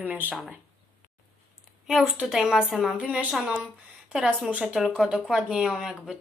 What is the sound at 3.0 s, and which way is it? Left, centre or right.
Speech, right.